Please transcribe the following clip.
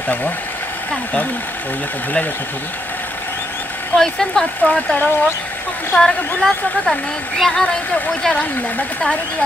तब तब तो ये तो भुला जाते थोड़ी। कैसन बात कहत रहो, हम तारा के भुला सकत नहीं, यहाँ रही तो ओजा रहिला, बाकी तारे के।